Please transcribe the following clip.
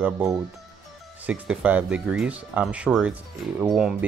About 65 degrees. I'm sure it won't be.